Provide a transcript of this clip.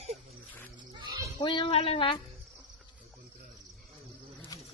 Kuya wale.